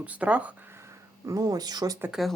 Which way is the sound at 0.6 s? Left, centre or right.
Right.